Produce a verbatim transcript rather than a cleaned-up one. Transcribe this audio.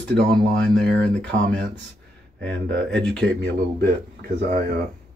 It online there in the comments and uh, educate me a little bit, because I uh,